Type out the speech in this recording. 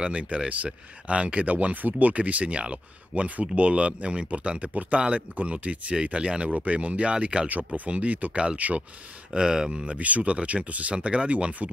Grande interesse anche da OneFootball, che vi segnalo. OneFootball è un importante portale con notizie italiane, europee e mondiali, calcio approfondito, calcio vissuto a 360 gradi.